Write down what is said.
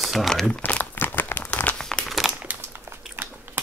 Side.